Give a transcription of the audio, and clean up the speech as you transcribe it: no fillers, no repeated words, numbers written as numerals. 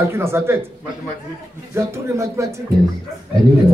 Calcul dans sa tête. Mathématiques. Il y a trop de mathématiques. Yes, I knew that.